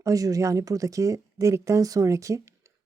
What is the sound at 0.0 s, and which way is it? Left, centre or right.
Speech, right.